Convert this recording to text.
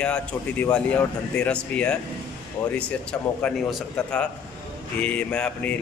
आज छोटी दिवाली है और धनतेरस भी है और इससे अच्छा मौका नहीं हो सकता था कि मैं अपनी।